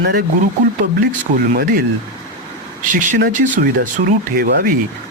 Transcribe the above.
गुरुकुल public स्कूलमधील शिक्षणाची सुविधा सुरू ठेवावी.